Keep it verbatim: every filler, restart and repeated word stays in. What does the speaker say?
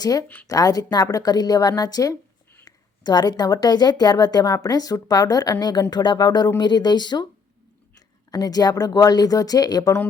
છે. તો આ રીતના આપણે કરી લેવાના છે. તો આ રીતના વટાઈ જાય ત્યારબાદ તેમાં આપણે સૂટ પાવડર અને ગંઠોડા પાવડર ઉમેરી દઈશું અને જે આપણે ગોળ લીધો છે એ પણ.